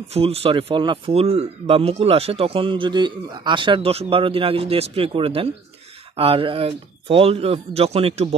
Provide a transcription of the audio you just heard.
ফুল, sorry ফল না, ফুল বা মুকুল আসে, তখন যদি আসার 10-12 দিন আগে যদি স্প্রে করে দেন, আর ফল যখন একটু।